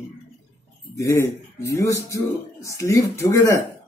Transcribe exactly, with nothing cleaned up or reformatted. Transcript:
They used to sleep together.